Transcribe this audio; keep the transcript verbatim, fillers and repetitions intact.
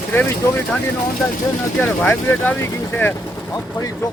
ત્રેવીસ ચોવીસ ઠંડીનો અંદાજ છે ને અત્યારે વાઇબ્રેટ આવી ગયું છે. મગફળી.